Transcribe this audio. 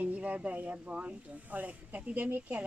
Ennyivel beljebb van. Tehát ide még kell.